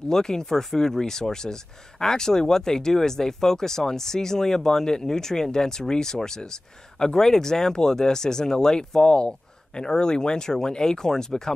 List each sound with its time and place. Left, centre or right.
0.1 s speech: centre